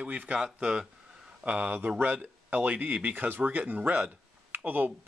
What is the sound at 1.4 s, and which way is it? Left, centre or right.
Speech, right.